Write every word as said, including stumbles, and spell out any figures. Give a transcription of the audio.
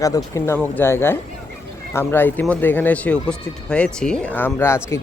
দক্ষিণ নামক জায়গায়। আমরা ইতিমধ্যে এখানে এসে উপস্থিত হয়েছি। আমরা আজকে।